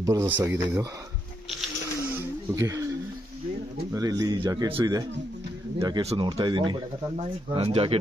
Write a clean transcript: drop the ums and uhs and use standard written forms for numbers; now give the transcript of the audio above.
ಜಬರ್ದಸ್ತ್ ಆಗಿದೆ ಇದು. ಓಕೆ, ಆಮೇಲೆ ಇಲ್ಲಿ ಜಾಕೆಟ್ಸು ಇದೆ, ಜಾಕೆಟ್ಸು ನೋಡ್ತಾ ಇದ್ದೀನಿ. ನನ್ನ ಜಾಕೆಟ್.